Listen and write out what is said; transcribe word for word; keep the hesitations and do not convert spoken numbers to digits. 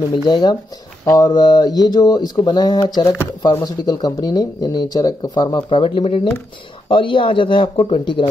में मिल जाएगा। और ये जो इसको बनाया है चरक फार्मास्यूटिकल कंपनी ने, यानी चरक pharma private limited ने, और ये आ जाता है आपको ट्वेंटी ग्राम।